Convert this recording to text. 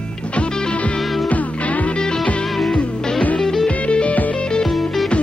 (no speech)